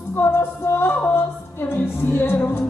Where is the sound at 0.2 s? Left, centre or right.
Left.